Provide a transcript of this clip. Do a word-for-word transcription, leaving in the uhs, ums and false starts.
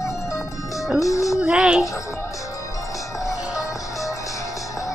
Ooh, hey.